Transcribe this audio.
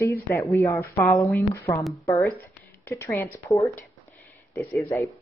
That we are following from birth to transport. This is a